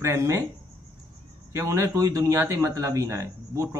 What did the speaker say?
प्रेम में कि उन्हें कोई दुनिया से मतलब ही ना है। वो।